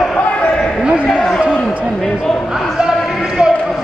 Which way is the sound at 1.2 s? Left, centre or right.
Centre.